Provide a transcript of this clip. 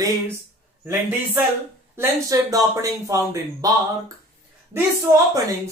Leaves, lenticel, lens-shaped opening found in bark. These two openings